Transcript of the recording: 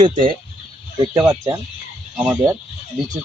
দেখতে পাচ্ছেন আমাদের লিচু।